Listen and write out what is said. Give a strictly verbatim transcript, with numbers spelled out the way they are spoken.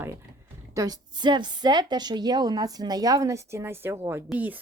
Тобто це все те, що є у нас в наявності на сьогодні.